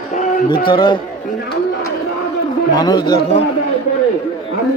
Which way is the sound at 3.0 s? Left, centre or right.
Left.